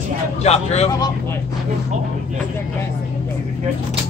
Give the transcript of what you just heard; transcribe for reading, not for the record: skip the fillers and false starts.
Good job, Drew.